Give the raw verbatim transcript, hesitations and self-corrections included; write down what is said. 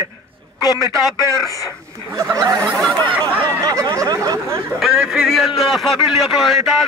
Come tuppers, prefiriendo la familia planetaria.